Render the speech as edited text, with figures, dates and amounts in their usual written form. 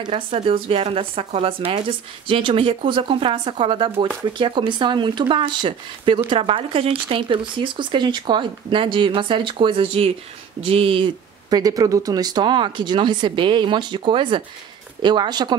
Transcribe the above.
Graças a Deus vieram dessas sacolas médias. Gente, eu me recuso a comprar uma sacola da Botti, porque a comissão é muito baixa. Pelo trabalho que a gente tem, pelos riscos que a gente corre, né, de uma série de coisas, de perder produto no estoque, de não receber e um monte de coisa. Eu acho a